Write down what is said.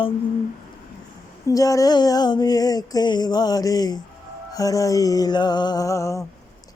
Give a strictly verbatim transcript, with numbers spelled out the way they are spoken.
যারে আমি একেবারে হারাইলাম।